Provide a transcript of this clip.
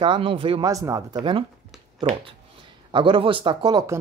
Não veio mais nada, tá vendo? Pronto. Agora eu vou estar colocando